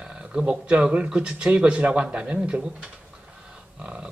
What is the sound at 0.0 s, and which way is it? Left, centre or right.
Speech, centre.